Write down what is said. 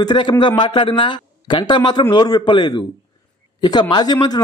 వ్యతిరేకంగా మాట్లాడినా గంటా మాత్రం నోరు విప్పలేదు. ఇక మాజీ మంత్రి